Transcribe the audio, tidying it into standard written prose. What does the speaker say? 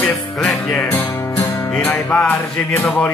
Wklepie. I najbardziej mnie to boli.